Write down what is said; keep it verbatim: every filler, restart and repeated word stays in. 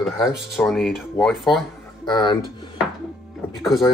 The house, so I need Wi-Fi, and because I